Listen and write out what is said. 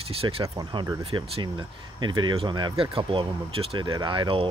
F100. If you haven't seen any videos on that, I've got a couple of them of just it at idle.